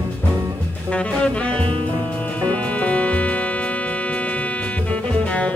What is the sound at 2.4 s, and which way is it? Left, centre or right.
Music, left.